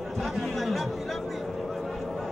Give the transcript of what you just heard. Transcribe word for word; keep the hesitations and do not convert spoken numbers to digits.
Tajiel.